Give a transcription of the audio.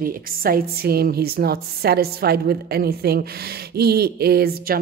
Excites him. He's not satisfied with anything. He is jumping.